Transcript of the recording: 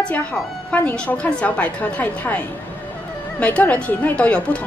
大家好，欢迎收看小百科太太。每个人体内都有不同。